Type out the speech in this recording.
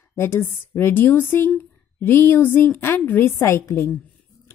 that is reducing, reusing and recycling.